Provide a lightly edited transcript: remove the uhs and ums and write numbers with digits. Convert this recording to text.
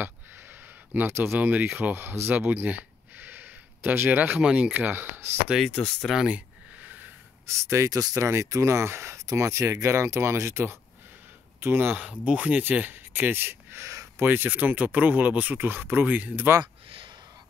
Na to veľmi rýchlo zabudne. Takže Rachmaninka z tejto strany tuna, to máte garantované, že to tuna buchnete, keď pôjdete v tomto pruhu, lebo sú tu pruhy dva.